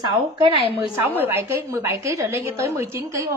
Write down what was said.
Cái này 16 17 kg, 17 kg trở lên cho tới 19 kg.